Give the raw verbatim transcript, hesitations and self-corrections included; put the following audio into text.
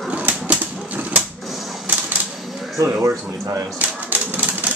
It's only gonna work so many times.